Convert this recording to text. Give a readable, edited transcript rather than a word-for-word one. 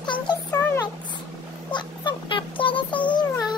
Thank you so much. ये सब आपकी वजह से ही हुआ है।